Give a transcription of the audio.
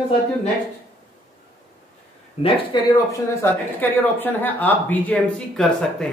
साथियों next career option है, next career option है आप बीजेएमसी कर सकते हैं।